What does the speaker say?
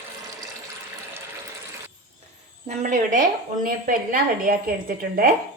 നമ്മളിവിടെ ഉണ്ണിയപ്പം എല്ലാം റെഡിയാക്കി എടുത്തിട്ടുണ്ട്.